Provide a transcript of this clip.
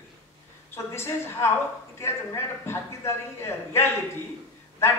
So this is how it has made Bhagidari a reality that